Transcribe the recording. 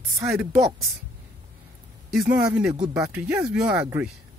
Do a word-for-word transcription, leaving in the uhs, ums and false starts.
Outside the box. It's not having a good battery. Yes, we all agree.